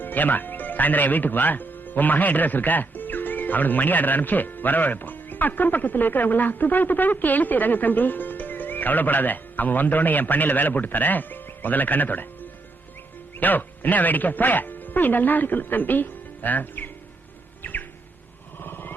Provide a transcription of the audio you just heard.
ஏமா, சாயந்தரம் என் வீட்டுக்கு வா. உன் மகன் அட்ரஸ் இருக்கா? அவனுக்கு மணி ஆர்டர் அனுப்பிச்சு வரவழைப்போம். அக்கம் பக்கத்துல இருக்கிறவங்க துபாய் துபாய் கேலி செய்யறாங்க தம்பி. கவலைப்படாத, அவன் வந்தோடனே என் பண்ணையில வேலை போட்டு தரேன். முதல்ல கண்ணத்தோட. யோ, என்ன வேடிக்கை, போய. நீ நல்லா இருக்கணும் தம்பி. ஆ?